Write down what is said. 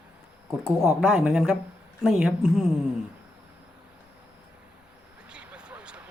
กดโกออกได้เหมือนกันครับ นี่ครับ